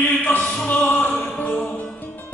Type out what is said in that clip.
Kiitos Marko.